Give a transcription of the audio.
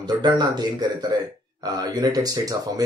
ದೊಡ್ಡಣ್ಣ ಅಂತ ಏನ್ ಕರೀತಾರೆ, United States of America.